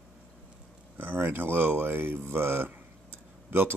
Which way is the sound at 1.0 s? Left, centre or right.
Right.